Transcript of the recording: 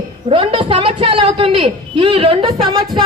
2 సంవత్సరాలు అవుతుంది. ఈ 2 సంవత్సరాలు.